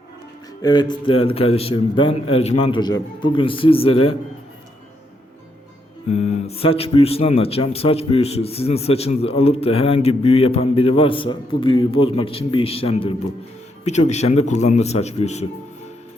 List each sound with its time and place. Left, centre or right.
0.6 s speech: centre
6.1 s speech: left